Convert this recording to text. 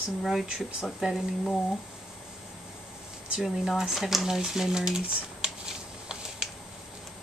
And road trips like that anymore. It's really nice having those memories.